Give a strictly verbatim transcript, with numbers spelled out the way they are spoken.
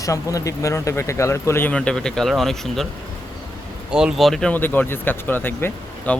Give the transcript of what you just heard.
সম্পূর্ণ deep maroon type একটা colour, কলেজে মেরুন টাইপ একটা কালার, অনেক সুন্দর। অল বডিটার মধ্যে গর্জিয়াস কাজ করা থাকবে। তো।